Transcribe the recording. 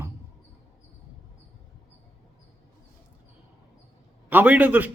അവയുടെ